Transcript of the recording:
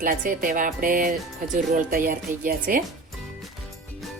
છે તેવા આપણે ખજૂર રોલ તૈયાર થઈ ગયા છે.